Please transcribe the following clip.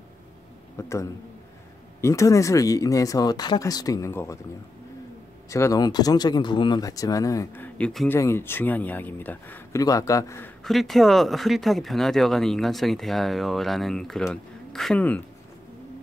어떤 인터넷을 인해서 타락할 수도 있는 거거든요. 제가 너무 부정적인 부분만 봤지만은 이거 굉장히 중요한 이야기입니다. 그리고 아까 흐릿하게 변화되어가는 인간성에 대하여라는 그런 큰